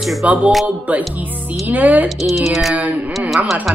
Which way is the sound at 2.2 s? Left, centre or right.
Centre.